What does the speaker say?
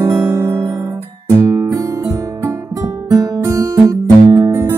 (no speech)